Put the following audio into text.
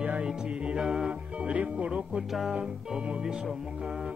Lyayitirira likulukuta omubisi omuka.